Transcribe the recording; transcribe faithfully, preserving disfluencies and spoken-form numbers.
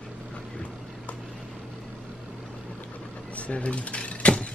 Seven.